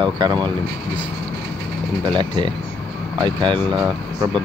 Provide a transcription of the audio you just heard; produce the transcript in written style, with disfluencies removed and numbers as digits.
Caramel in the latte. I can probably.